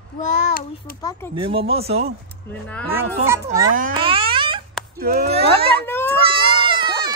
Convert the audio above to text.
Wow, il faut pas que tu. Ny maman zao. Allez, enfant. Un, deux.